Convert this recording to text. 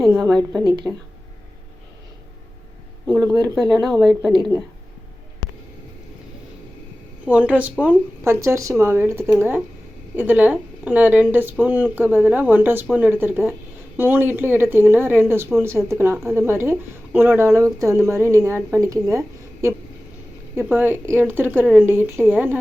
நீங்கள் அவாய்ட் பண்ணிக்கிறேன். உங்களுக்கு விருப்பம் இல்லைன்னா அவாய்ட் பண்ணிடுங்க. 1.5 ஸ்பூன் பச்சரிசி மாவு எடுத்துக்கோங்க. இதில் நான் 2 ஸ்பூனுக்கு பதிலாக 1.5 ஸ்பூன் எடுத்திருக்கேன். 3 இட்லி எடுத்திங்கன்னா 2 ஸ்பூன் சேர்த்துக்கலாம். அது மாதிரி உங்களோட அளவுக்கு தகுந்த மாதிரி நீங்கள் ஆட் பண்ணிக்கோங்க. இப்போ எடுத்துருக்கிற 2 இட்லியை.